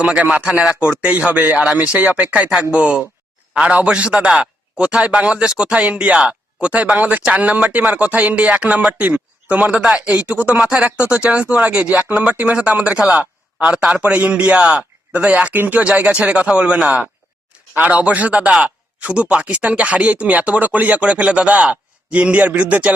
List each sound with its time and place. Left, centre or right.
0.0 s a man's voice: centre